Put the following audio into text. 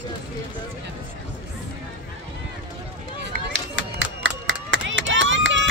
There you go, let's go!